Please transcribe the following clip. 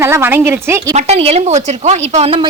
நல்லா வணங்கிருச்சு. மட்டன் எலும்பு வச்சிருக்கோம். இப்போ வந்து நம்ம